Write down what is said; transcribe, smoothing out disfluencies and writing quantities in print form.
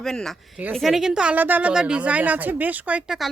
না। এখানে কিন্তু আলাদা আলাদা ডিজাইন আছে, বেশ কয়েকটা।